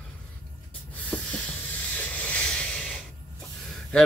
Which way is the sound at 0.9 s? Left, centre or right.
Centre.